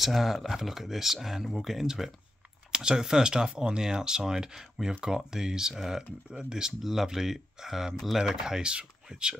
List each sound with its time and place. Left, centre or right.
0.0 s speech: centre
2.7 s speech: centre
6.8 s speech: centre; by 9.3 s right